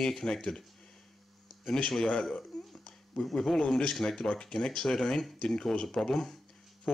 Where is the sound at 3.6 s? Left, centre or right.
Centre.